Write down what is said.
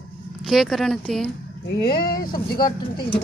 के करण थी? ये सब्जी काटण थी।